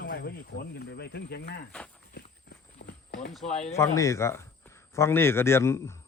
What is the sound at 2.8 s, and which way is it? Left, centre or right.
Walk, left.